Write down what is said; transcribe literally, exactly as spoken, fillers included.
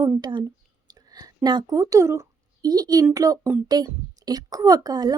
ఉంటాను. నా కూతురు ఈ ఇంట్లో ఉంటే ఎక్కువ కాలం.